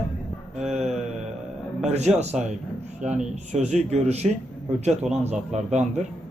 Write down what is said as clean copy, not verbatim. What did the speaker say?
Merci sayılıyor. Yani sözü, görüşü hüccet olan zatlardandır.